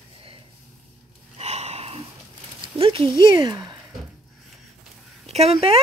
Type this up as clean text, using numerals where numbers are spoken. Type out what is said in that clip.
Look at you. You coming back?